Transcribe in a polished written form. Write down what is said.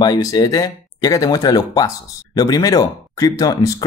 Buy USDT. Y acá te muestra los pasos. Lo primero, Crypto.